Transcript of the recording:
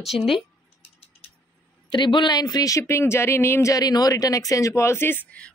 వచ్చింది. 999 free shipping, zari, neem zari, no return exchange policies.